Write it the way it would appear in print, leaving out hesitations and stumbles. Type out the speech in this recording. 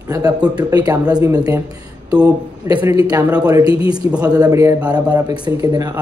यहाँ पे आपको ट्रिपल कैमराज भी मिलते हैं, तो definitely camera quality भी इसकी बहुत ज़्यादा बढ़िया है। 12-12 पिक्सल के दिन।